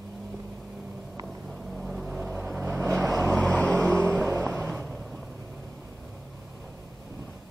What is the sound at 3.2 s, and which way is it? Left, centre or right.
Vehicle, centre.